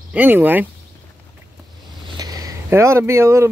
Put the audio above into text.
Anyway, it ought to be a little